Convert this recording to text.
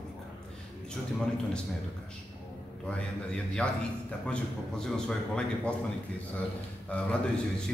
Međutim, oni to ne smeju da kažu. To je ja i takođe pozivam svoje kolege poslanike iz vladajuće većine.